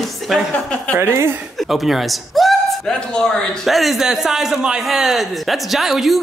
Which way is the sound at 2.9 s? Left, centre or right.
Centre.